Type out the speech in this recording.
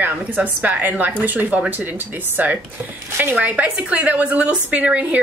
Because I've spat and like literally vomited into this. So anyway, basically there was a little spinner in here.